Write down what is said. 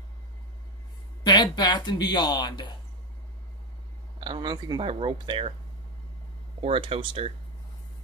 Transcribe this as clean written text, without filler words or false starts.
Bed Bath & Beyond. I don't know if you can buy rope there. Or a toaster.